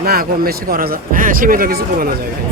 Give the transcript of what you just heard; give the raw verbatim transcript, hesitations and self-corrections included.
না, কম বেশি করা যায়, হ্যাঁ, সীমিত কিছু কমানো যায় ভাই।